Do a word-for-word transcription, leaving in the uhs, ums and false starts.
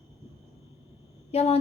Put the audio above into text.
Yalan.